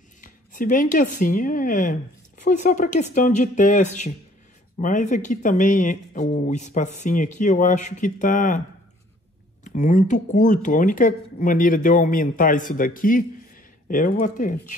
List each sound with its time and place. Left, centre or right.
0.2 s speech: left
9.7 s speech: left